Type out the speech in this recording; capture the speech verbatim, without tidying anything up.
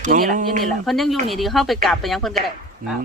อยู่นี่ล่ะอยู่นี่ล่ะเพิ่นยังอยู่นี่ดีเฮาไปกราบไปหยังเพิ่นก็ได้ อืม